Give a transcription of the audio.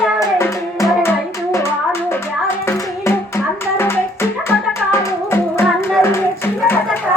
5, 6 గ్యారంటీలు అందరూ మెచ్చిన పథకాలు. అందరూ మెచ్చిన పథకాలు.